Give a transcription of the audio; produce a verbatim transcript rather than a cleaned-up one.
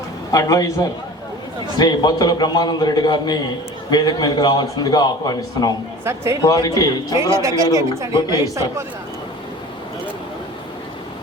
Advisor Shri Battula Brahmananda Reddy గారిని వేదిక మీదకి రావాల్సిందిగా ఆహ్వానిస్తున్నాం. వారికి చంద్రారెడ్డి గారు బొకే ఇస్తారు.